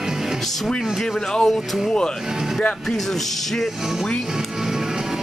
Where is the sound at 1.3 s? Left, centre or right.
Centre.